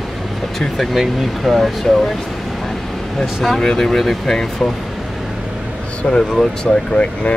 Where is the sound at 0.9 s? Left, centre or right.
Centre.